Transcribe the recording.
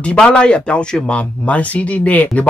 ဒီဘာလာရဲ့အပြောင်းရွှေ့မှာ Man City နဲ့